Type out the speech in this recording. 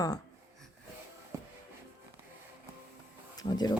어디로?